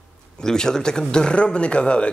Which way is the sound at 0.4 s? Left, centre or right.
Centre.